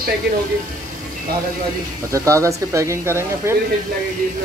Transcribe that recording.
Packing होगी कागज वाली। अच्छा, कागज़ की पैकिंग करेंगे, फिर हिट लगेगी।